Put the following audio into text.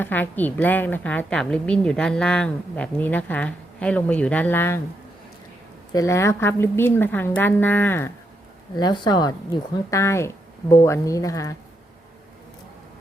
นะคะกลีบแรกนะคะ จับริบบิ้นอยู่ด้านล่างแบบนี้นะคะ ให้ลงมาอยู่ด้านล่าง เสร็จแล้วพับริบบิ้นมาทางด้านหน้า แล้วสอดอยู่ข้างใต้โบอันนี้นะคะ